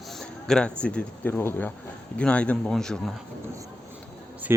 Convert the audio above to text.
Grazie dedikleri oluyor. Günaydın, buongiorno.